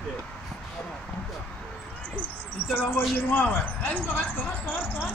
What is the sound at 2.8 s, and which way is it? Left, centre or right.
Speech, left.